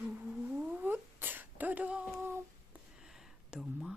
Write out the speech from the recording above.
Та-дам!